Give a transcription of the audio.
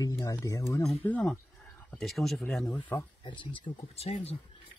Og alt det her, uden at hun bider mig. Og det skal hun selvfølgelig have noget for. Alting skal jo kunne betale sig.